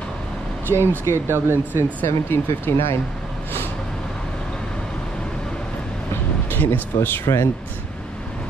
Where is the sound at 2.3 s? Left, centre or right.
Left.